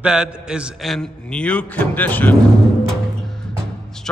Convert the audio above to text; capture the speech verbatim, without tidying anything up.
Bed is in new condition.